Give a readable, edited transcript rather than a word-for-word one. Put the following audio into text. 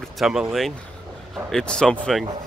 Tamerlane. It's something.